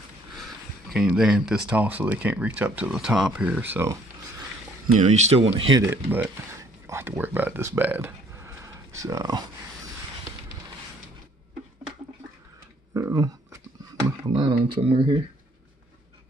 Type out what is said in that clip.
Can't, they ain't this tall, so they can't reach up to the top here. So, you know, you still want to hit it, but you don't have to worry about it this bad. So, uh-oh, left a light on somewhere here.